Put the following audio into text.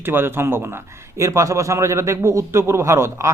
বৃষ্টিপাতের সম্ভাবনা। এর পাশাপাশি আমরা যেটা দেখব, উত্তর পূর্ব ভারত।